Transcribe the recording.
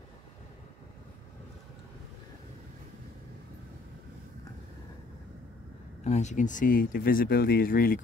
And as you can see, the visibility is really